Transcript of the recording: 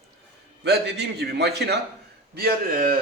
Ve dediğim gibi makina diğer